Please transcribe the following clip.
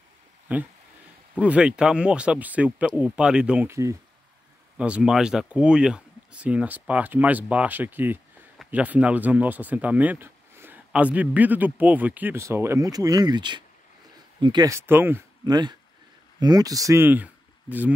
Né? Aproveitar, mostrar para você o paredão aqui nas margens da cuia, assim, nas partes mais baixas aqui, já finalizando nosso assentamento. As bebidas do povo aqui, pessoal, é muito íngreme em questão, né? Muito assim,